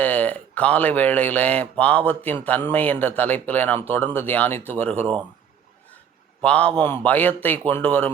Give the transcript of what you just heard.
காலை வேளையில் பாவத்தின் தன்மை என்ற தலைப்பில் நாம் தொடர்ந்து தியானித்து வருகிறோம். பாவம் பயத்தை கொண்டு வரும்.